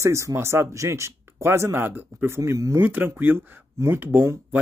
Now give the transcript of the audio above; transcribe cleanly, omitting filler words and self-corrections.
Esfumaçado? Gente, quase nada. Um perfume muito tranquilo, muito bom.